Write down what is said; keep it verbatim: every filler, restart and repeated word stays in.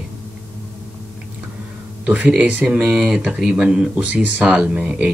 तो फिर ऐसे में तकरीबन उसी साल में।